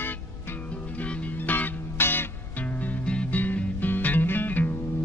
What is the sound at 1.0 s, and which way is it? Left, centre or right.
Music, left.